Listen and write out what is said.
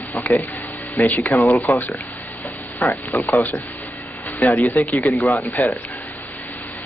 Okay. May she come a little closer? All right, a little closer. Now, do you think you can go out and pet it?